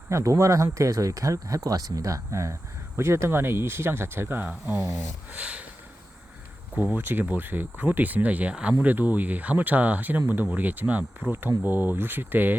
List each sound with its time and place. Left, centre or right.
0.1 s speech: right; by 5.6 s centre
6.9 s speech: right